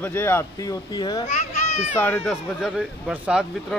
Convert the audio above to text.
बजे आरती होती है, फिर 10:30 बजे प्रसाद वितरण।